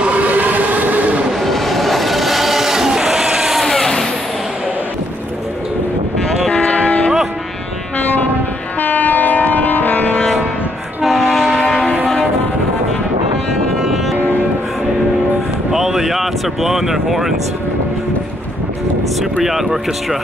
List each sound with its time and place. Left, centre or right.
0.0 s vehicle: right
1.4 s a sound: centre
3.5 s vehicle: centre
6.5 s vehicle: left
8.7 s train: left
11.1 s train: centre
13.7 s music: centre
14.1 s music: right
15.7 s vehicle: centre
19.4 s a sound: centre